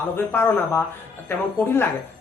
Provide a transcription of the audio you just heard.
ভালো করে পারো না বা তেমন কঠিন লাগে।